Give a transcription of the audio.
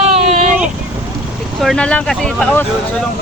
Picture na lang kasi paos.